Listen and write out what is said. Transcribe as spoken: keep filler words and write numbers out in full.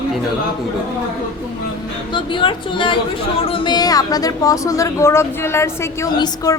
তিন আনা দুই রতি। তো ভিউয়ার, চলে আসবে শোরুমে আপনাদের পছন্দের গৌরব জুয়েলার্সে, কেউ মিস করবে।